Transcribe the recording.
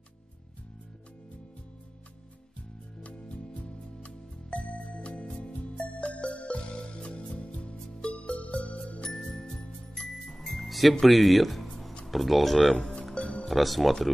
Всем привет! Продолжаем рассматривать.